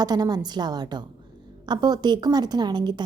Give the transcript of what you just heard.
തന്നെ മനസ്സിലാവാം കേട്ടോ. അപ്പോൾ തേക്ക് മരത്തിനാണെങ്കിൽ.